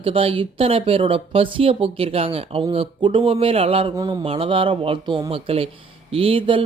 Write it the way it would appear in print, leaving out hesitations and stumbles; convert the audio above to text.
தான் இத்தனை பேரோட பசியை போக்கியிருக்காங்க. அவங்க குடும்பமே நல்லா இருக்கணும்னு மனதார வாழ்த்துவோம் மக்களே. ஈதல்.